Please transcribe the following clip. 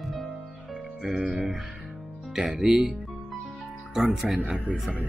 dari confined aquifernya.